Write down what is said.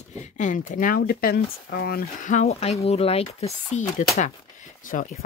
And now depends on how I would like to see the top. So if